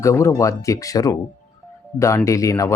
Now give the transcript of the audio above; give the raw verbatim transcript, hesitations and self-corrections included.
ಗೌರವಾಧ್ಯಕ್ಷರು Dandeli Nava.